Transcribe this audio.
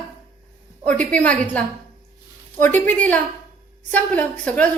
OTP मागितला, OTP दिला, संपलं सगळं.